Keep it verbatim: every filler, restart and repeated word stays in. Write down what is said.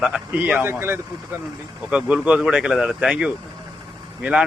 ఈ అమ్మ. ఎక్కలేదు పుట్టుక నుండి. ఒక గ్లూకోజ్ కూడా ఎక్కలేదట. Thank you. మీలాంటి.